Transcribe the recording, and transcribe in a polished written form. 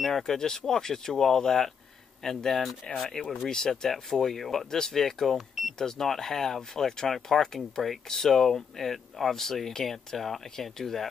America. Just walks you through all that, and then it would reset that for you. But this vehicle does not have electronic parking brake, so it obviously can't do that.